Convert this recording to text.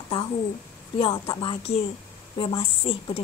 Tahu Ria tak bahagia. Ria masih.